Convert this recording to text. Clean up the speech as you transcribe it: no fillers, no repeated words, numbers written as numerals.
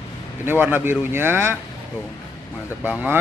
Ini warna birunya, tuh mantep banget.